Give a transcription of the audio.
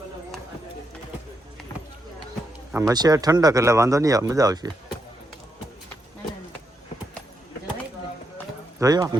આમ હશે ઠંડક એટલે વાંધો નહીં આવે, મજા આવશે. જોયો.